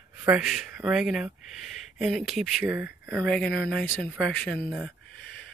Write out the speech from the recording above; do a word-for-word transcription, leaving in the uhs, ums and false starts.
Fresh oregano, and it keeps your oregano nice and fresh in the